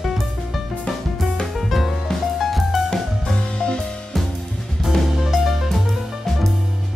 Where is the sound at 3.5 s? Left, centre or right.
Left.